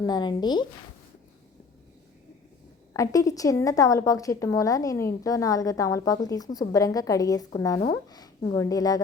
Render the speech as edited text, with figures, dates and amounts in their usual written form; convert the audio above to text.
ఉన్నానండి. అంటే ఇది చిన్న తమలపాకు చెట్టు మూల నేను ఇంట్లో 4 తమలపాకులు తీసుకుని శుభ్రంగా కడిగేసుకున్నాను. ఇంకోండి ఇలాగ.